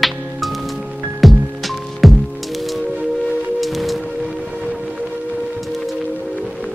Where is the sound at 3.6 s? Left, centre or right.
Centre.